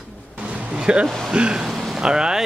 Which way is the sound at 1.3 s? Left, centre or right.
Centre.